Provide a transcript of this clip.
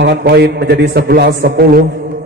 Poin menjadi 11-10.